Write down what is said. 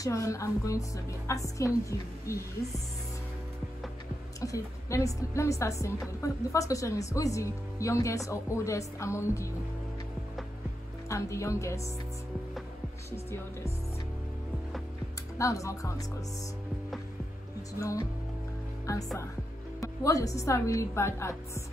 Question I'm going to be asking you is, okay, let me start simple. The first question is, who is the youngest or oldest among you? I'm the youngest. She's the oldest. That one does not count because you do not answer. What's your sister really bad at?